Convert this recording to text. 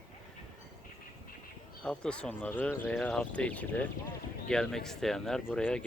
Hafta sonları veya hafta içi de gelmek isteyenler buraya.